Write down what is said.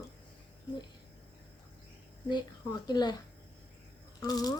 นี่ นี่ห่อกินเลย อ๋อ